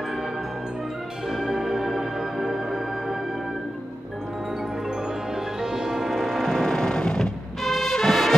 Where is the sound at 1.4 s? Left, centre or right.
Centre.